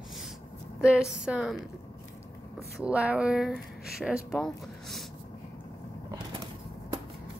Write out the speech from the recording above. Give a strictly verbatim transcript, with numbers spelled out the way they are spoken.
This um flower stress ball.